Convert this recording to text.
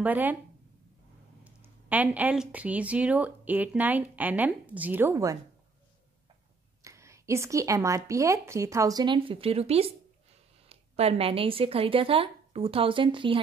Number है NL3089NM01। इसकी MRP है 3050 रुपीज़, पर मैंने इसे ख़रीदा था 2300।